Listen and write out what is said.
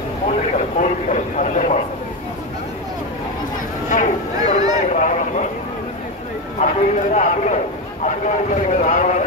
కోటికల్ అంజమ్మ రావాలమ్మా. అదేవిధంగా అభినవ్ రావాలి.